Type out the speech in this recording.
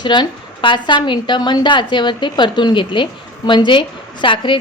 मिश्रण 5-6 मिनटं मंद आचेवर ते परतून घेतले, म्हणजे साखरेचा.